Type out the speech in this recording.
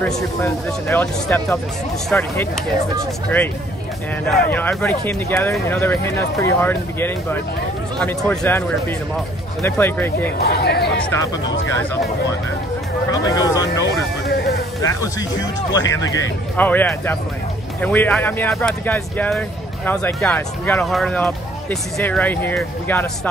First year playing the position, they all just stepped up and just started hitting kids, which is great. And, you know, everybody came together. You know, they were hitting us pretty hard in the beginning, but, I mean, towards the end, we were beating them up. And they played a great game. Stopping those guys on the one, that probably goes unnoticed, but that was a huge play in the game. Oh, yeah, definitely. And I mean, I brought the guys together, and I was like, guys, we got to harden up. This is it right here. We got to stop.